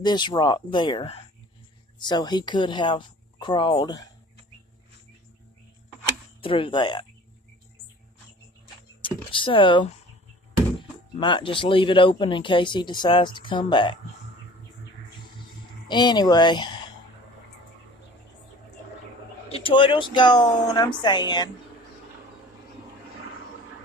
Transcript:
This rock there. So he could have crawled through that. So, might just leave it open in case he decides to come back. Anyway, the turtle's gone, I'm saying.